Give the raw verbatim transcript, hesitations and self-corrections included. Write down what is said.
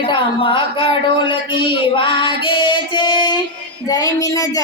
ઢમક ઢોલકી વાગે છે, જયમીન.